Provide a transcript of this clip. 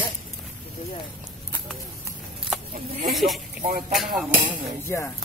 Kowetan ngobrol. Iya.